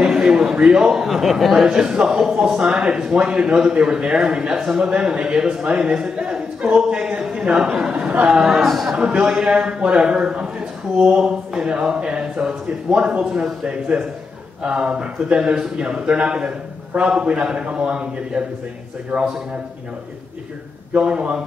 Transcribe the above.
Think they were real, but it's just as a hopeful sign. I just want you to know that they were there, and we met some of them, and they gave us money, and they said, yeah, it's cool, take it, you know. I'm a billionaire, whatever, it's cool, you know, and so it's wonderful to know that they exist. But then there's, you know, but they're not going to, probably not going to come along and give you everything. And so you're also going to have, you know, if you're going along